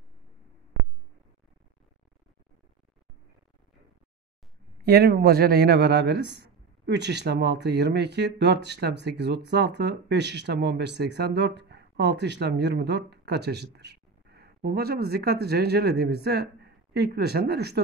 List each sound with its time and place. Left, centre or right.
4.8 s a man's voice: right